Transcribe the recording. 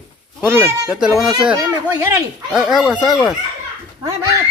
Córrele, ya te lo van a hacer. Ya me voy, órale. Aguas, aguas. Ay, vaya.